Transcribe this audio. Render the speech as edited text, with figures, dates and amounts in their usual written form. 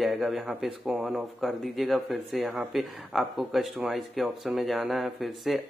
जाएगा। अब यहाँ पे इसको ऑन ऑफ कर दीजिएगा। फिर से यहाँ पे आपको कस्टमाइज के ऑप्शन में जाना है, फिर से।